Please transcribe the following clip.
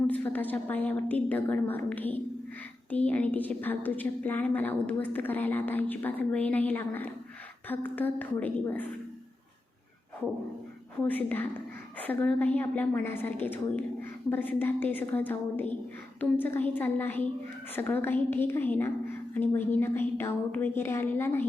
स्वतःच्या पायावरती दगड मारून घेईन. ती आणि तिचे फालतूचे प्लॅन मला उद्ध्वस्त करायला आता अजिबात वेळ नाही लागणार. फक्त थोडे दिवस. हो हो सिद्धार्थ, सगळं काही आपल्या मनासारखेच होईल. बरं सिद्धार्थ, ते सगळं जाऊ दे, तुमचं काही चाललं आहे? सगळं काही ठीक आहे ना? आणि वहिनींना काही डाऊट वगैरे आलेला नाही?